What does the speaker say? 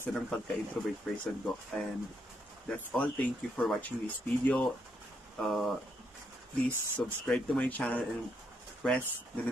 Ng pagka-introvert person ko. And that's all. Thank you for watching this video. Please subscribe to my channel and press the